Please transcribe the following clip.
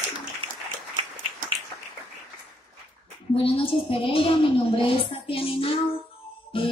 Buenas noches, Pereira. Mi nombre es Tatiana Henao.